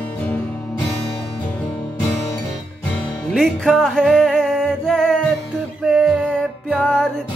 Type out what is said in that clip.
लिखा है रेत पे प्यार।